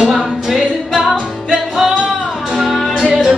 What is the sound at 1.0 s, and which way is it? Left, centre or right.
Music, centre.